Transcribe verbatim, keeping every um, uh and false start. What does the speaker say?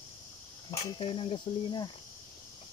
Refill tayo ng gasolina.